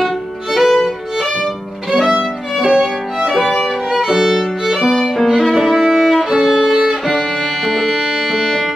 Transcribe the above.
(no speech)